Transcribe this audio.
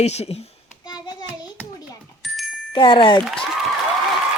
Kathakali, Koodiyattam. Correct.